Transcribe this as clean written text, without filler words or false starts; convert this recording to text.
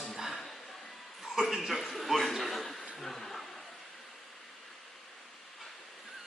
뭘 인정? 뭘 인정해?